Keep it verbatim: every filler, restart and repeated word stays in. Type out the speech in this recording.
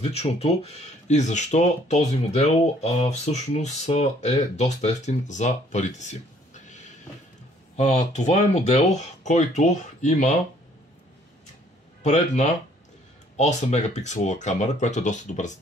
Различното и защо този модел а, всъщност е доста евтин за парите си. А, това е модел, който има предна осем мегапикселова камера, която е доста добра.